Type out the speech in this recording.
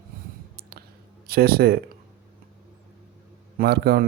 చేసే మార్గం.